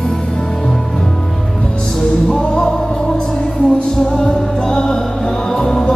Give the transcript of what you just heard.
誰可保證付出得夠？